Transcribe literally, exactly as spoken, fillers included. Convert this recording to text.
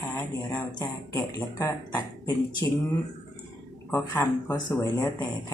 เดี๋ยวเราจะแกะแล้วก็ตัดเป็นชิ้น ก็คำก็สวยแล้วแต่ค่ะ